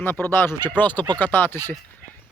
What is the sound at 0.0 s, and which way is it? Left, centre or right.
Speech, left.